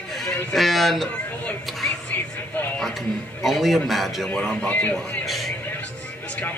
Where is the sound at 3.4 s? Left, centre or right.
Centre.